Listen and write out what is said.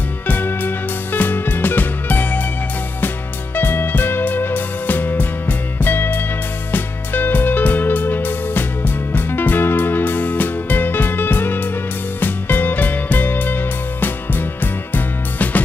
(no speech)